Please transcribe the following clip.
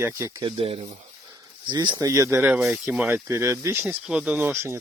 Як яке дерево. Звісно, є дерева, які мають періодичність плодоношення.